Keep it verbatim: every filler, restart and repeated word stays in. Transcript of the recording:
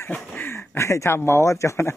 Ai tham máu cho nó.